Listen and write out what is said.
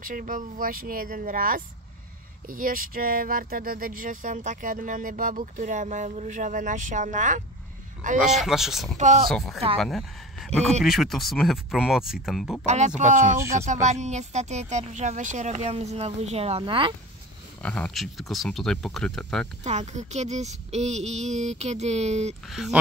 Większość bobu właśnie jeden raz. I jeszcze warto dodać, że są takie odmiany bobu, które mają różowe nasiona. Ale Nasze są brązowe chyba, nie? My kupiliśmy to w sumie w promocji ten bób, ale zobaczymy, po ugotowaniu niestety te różowe się robią znowu zielone. Aha, czyli tylko są tutaj pokryte, tak? Tak, kiedy.